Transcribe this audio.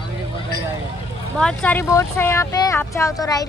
बहुत सारी बोट्स हैं यहाँ पे, आप चाहो तो राइड।